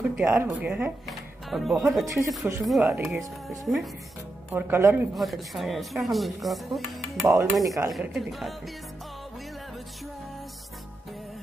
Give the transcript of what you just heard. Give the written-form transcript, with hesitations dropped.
तैयार हो गया है और बहुत अच्छी सी खुशबू आ रही है इसमें और कलर भी बहुत अच्छा आया इसका। हम इसको आपको बाउल में निकाल करके दिखाते हैं।